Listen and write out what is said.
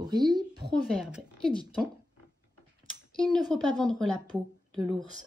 Proverbes et dictons. Il ne faut pas vendre la peau de l'ours.